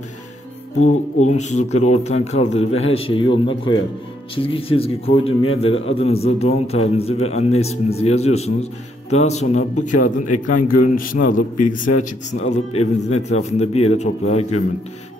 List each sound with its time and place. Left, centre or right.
0.7 s a man's voice: left
10.5 s a man's voice: left
11.1 s a man's voice: left